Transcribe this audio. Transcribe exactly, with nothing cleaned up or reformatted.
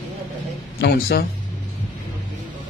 Ang unsa?